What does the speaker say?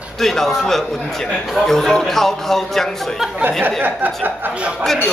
对老师的温情，犹如滔滔江水，绵延不绝，更有。